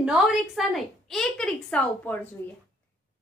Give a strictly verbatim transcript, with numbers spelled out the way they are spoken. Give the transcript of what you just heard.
નવ રિક્ષા નહીં, એક રિક્ષા ઉપર જોઈએ.